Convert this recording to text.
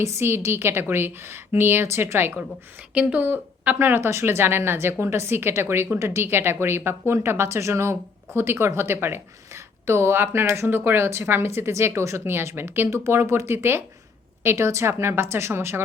C D category নিয়ে হচ্ছে try করব। কিন্তু আপনারা তো আসলে জানেন না যে কোনটা সি ক্যাটাগরি, কোনটা ডি ক্যাটাগরি বা কোনটা বাচ্চার জন্য ক্ষতিকর হতে পারে। তো আপনারা সুন্দর করে হচ্ছে ফার্মেসিতে যেয়ে একটা ওষুধ নিয়ে আসবেন, কিন্তু পরবর্তীতে এটা হচ্ছে আপনার বাচ্চার সমস্যা।